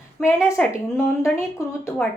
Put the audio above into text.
मिळण्यासाठी नोंदणीकृत.